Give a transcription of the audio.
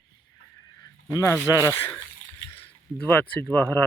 У нас зараз 22 градуси.